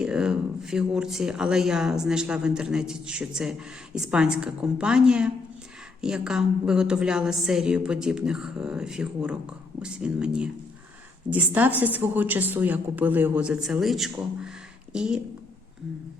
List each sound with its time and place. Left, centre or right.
0.0 s a woman's voice: centre